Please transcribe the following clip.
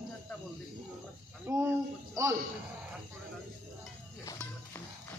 2 all.